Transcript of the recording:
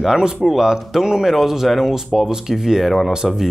Chegarmos por lá, tão numerosos eram os povos que vieram à nossa